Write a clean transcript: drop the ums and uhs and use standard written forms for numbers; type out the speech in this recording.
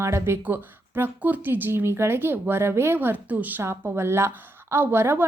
ಮಾಡಬೇಕು. ಪ್ರಕೃತಿ ಜೀವಿಗಳಿಗೆ ವರವೇ ಹೊರತು ಶಾಪವಲ್ಲ. ಆ ವರವನ್ನು.